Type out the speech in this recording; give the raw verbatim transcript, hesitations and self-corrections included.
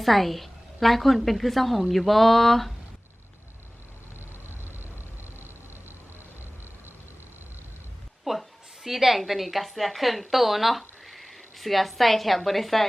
ใส่หลายคนเป็นคือเจ้าของอยู่บ่ ปวดสีแดงตัวนี้ก็เสื้อเครื่องโตเนาะ เสื้อใส่แถบบ่ได้ใส่